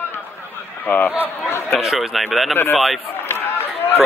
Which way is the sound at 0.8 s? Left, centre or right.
Left.